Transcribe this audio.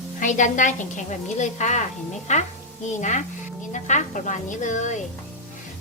ให้ด้านๆแข็งๆแบบนี้เลยค่ะ เห็นไหมคะ นี่นะ นี่นะคะ ประมาณนี้เลย